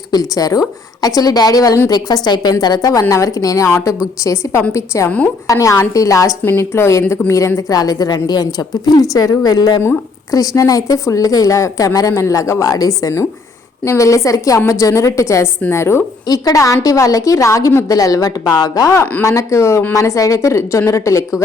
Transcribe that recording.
పిలిచారు. Actually daddy వాళ్ళని breakfast అయిపోయిన తర్వాత 1 అవర్కి నేనే ఆటో బుక్ చేసి పంపించాము. కానీ ఆంటీ లాస్ట్ మినిట్లో ఎందుకు మీరెందుకు రాలేదు రండి అని చెప్పి పిలిచారు. వెళ్ళాము. కృష్ణన్ అయితే ఫుల్గా ఇలా కెమెరామెన్ లాగా వాడేశాను. నేను వెళ్ళేసరికి అమ్మ జొన్న రొట్టె చేస్తున్నారు. ఇక్కడ ఆంటీ వాళ్ళకి రాగి ముద్దలు అలవాటు బాగా. మనకు మన సైడ్ అయితే జొన్న రొట్టెలు ఎక్కువగా.